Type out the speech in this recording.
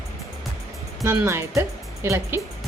നന്നായിട്ട് ഇളക്കി.